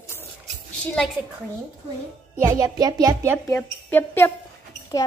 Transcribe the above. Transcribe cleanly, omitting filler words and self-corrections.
She likes it clean. Clean. Yeah, yep. Okay.